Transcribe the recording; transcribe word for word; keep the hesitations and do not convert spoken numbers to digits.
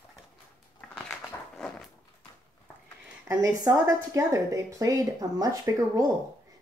And they saw that together they played a much bigger role.